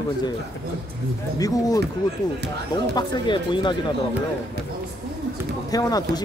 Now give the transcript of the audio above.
이제 미국은 그것도 너무 빡세게 본인하긴 하더라고요. 뭐 태어난 도시.